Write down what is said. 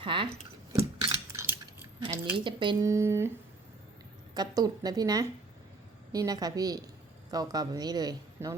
คะ อันนี้จะเป็น กระตุดนะพี่นะ นี่นะคะพี่เก่าๆแบบนี้เลยน้อง